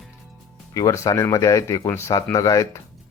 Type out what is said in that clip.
Pure सानेंमध्ये आहेत. एकूण 7 नग आहेत.